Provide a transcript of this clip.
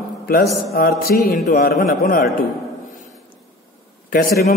plus R3 into R1 upon R2। कैसे